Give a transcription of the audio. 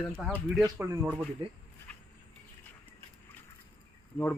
ವೀಡಿಯೋಸ್ಗಳು ನೀವು ನೋಡ್ಬೋದು ಇಲ್ಲಿ. ನೋಡ್ಬೋದು.